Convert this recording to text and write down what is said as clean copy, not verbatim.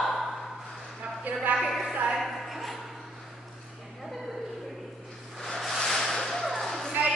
Yep, get her back at your side. Come on. Another cookie for you. Come on.